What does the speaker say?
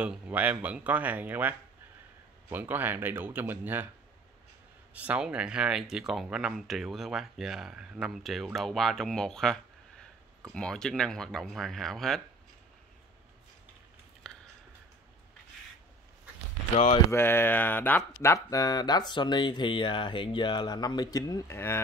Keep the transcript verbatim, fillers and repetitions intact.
Và em vẫn có hàng nha các bác, vẫn có hàng đầy đủ cho mình nha. sáu ngàn hai chỉ còn có năm triệu thôi bác. Dạ, năm triệu đầu ba trong một ha. Mọi chức năng hoạt động hoàn hảo hết. Rồi về đát đát đát Sony thì hiện giờ là năm mươi chín.